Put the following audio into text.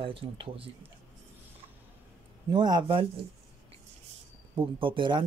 براتون توضیح می‌دم. نوع اول با برند.